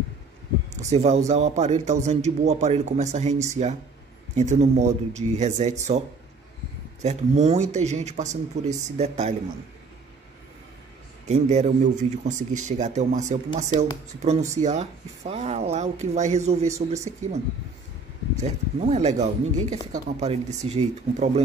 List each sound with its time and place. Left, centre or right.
0.7 s a man's voice: right
11.2 s a man's voice: right
18.4 s a man's voice: right